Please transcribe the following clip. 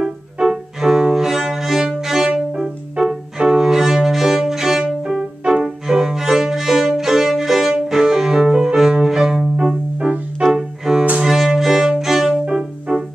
(no speech)